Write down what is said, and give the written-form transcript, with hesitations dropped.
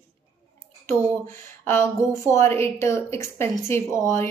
तो go for it expensive और।